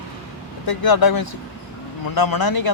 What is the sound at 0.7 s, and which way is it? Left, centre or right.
Speech, left.